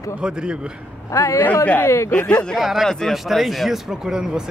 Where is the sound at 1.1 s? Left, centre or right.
Left.